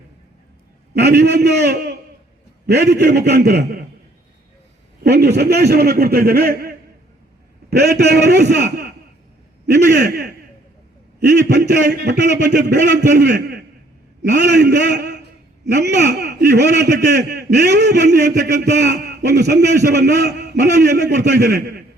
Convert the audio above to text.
ನಾನು ಈ ಒಂದು ವೇದಿಕೆ ಮುಖಾಂತರ ಒಂದು ಸಂದೇಶವನ್ನು ಕೊಡ್ತಾ ಇದ್ದೇನೆ. ಪೇಟೆಯವರು ಸಹ ನಿಮಗೆ ಈ ಪಂಚಾಯತ್, ಪಟ್ಟಣ ಪಂಚಾಯತ್ ಬೇಡ ಅಂತ ಹೇಳಿದ್ರೆ ನಾಳೆಯಿಂದ ನಮ್ಮ ಈ ಹೋರಾಟಕ್ಕೆ ನೀವು ಬನ್ನಿ ಅಂತಕ್ಕಂಥ ಒಂದು ಸಂದೇಶವನ್ನ, ಮನವಿಯನ್ನ ಕೊಡ್ತಾ ಇದ್ದೇನೆ.